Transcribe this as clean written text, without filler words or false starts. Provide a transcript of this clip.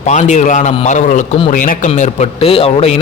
பாண்டியர்களான மறவர்களுக்கும் ஒரு இணக்கம் ஏற்பட்டு அவரோட.